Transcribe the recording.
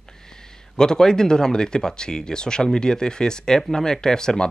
গত কয়েকদিন ধরে আমরা দেখতে পাচ্ছি যে সোশ্যাল মিডিয়াতে ফেস অ্যাপ নামে একটা অ্যাপসের মাধ্যমে।